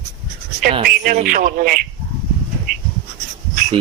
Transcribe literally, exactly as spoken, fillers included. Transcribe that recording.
แต่ปีหนึ่งศูนย์ไง